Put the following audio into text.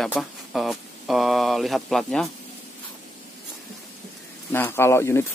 Lihat platnya. Nah, kalau unit